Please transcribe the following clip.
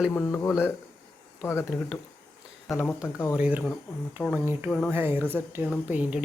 കളിമണ്ണ് പോലെ പാകത്തിന് കിട്ടും. തല മൊത്തം കവർ ചെയ്തെടുക്കണം. എന്നിട്ട് ഉണങ്ങിയിട്ട് വേണം ഹെയർ സെറ്റ് ചെയ്യണം, പെയിൻറ്റ്.